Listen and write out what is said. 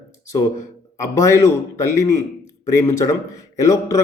So అబ్బాయిలు తల్లిని ప్రేమించడం, ఎలెక్ట్రా.